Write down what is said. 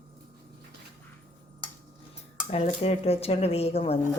വെള്ളത്തിലിട്ട് വെച്ചുകൊണ്ട് വേഗം വെന്തു.